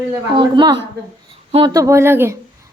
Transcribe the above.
মা, আমার তো ভয় লাগে।